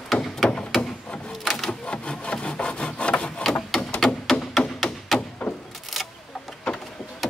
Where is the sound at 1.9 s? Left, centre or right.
Left.